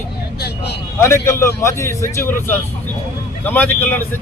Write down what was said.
ಆನೇಕಲ್ಲು ಮಾಜಿ ಸಚಿವರು, ಸಮಾಜ ಕಲ್ಯಾಣ ಸಚಿವರು.